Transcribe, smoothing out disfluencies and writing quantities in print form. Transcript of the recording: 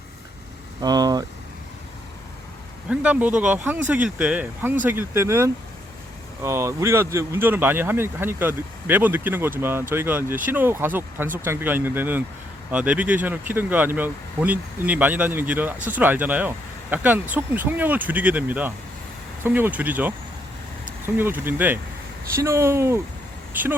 횡단보도가 황색일 때는 우리가 이제 운전을 많이 하니까 매번 느끼는 거지만 저희가 이제 신호 과속 단속 장비가 있는 데는 내비게이션을 키든가 아니면 본인이 많이 다니는 길은 스스로 알잖아요. 약간 속력을 줄이게 됩니다. 속력을 줄이죠. 속력을 줄인데 신호